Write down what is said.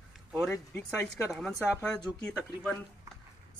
और एक big size का धामन सांप है जो कि तकरीबन।